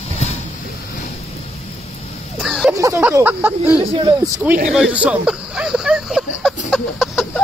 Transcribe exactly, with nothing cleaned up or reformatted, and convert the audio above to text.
I just don't go. You just hear a little squeaky noise or something.